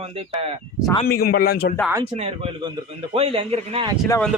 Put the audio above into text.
வந்து இப்போ சாமி கும்பிடலான்னு சொல்லிட்டு ஆஞ்சநேயர் கோயிலுக்கு வந்திருக்கோம். இந்த கோயில் எங்கே இருக்குன்னா ஆக்சுவலாக வந்து.